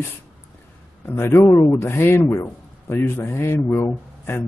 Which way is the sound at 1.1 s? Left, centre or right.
Left.